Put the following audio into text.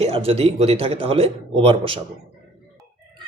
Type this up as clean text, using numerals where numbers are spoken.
আর যদি গতি থাকে তাহলে ওভার বসাবো।